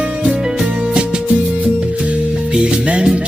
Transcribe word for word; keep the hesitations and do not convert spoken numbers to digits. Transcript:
Bilmem.